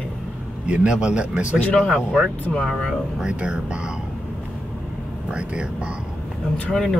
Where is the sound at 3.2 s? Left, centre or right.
Centre.